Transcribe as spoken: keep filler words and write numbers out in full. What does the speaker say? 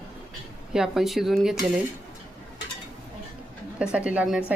हे आपण शिजवून घेतलेलं आहे. त्यासाठी लागणारे.